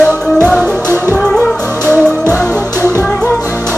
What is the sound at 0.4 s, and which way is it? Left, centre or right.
Music, right.